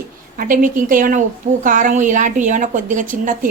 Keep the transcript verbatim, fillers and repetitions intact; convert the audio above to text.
అంటే మీకు ఇంకా ఏమైనా ఉప్పు కారం ఇలాంటివి ఏమైనా కొద్దిగా చిన్న.